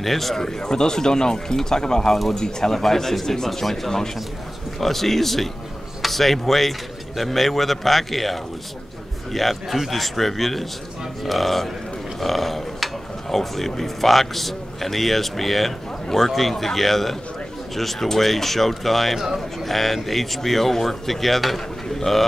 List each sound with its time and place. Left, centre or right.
0.0 s speech: centre
0.4 s speech: left; by 19.1 s centre
19.1 s speech: centre
19.6 s speech: centre
21.8 s speech: centre